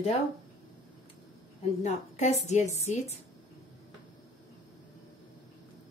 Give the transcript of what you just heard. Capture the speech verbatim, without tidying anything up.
نبداو. عندنا كاس ديال الزيت.